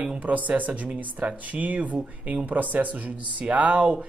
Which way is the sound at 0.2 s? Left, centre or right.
Right.